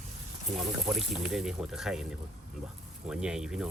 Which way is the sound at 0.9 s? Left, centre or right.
Centre.